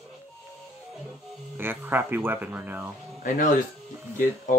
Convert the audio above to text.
I got a crappy weapon right now. I know, just get all.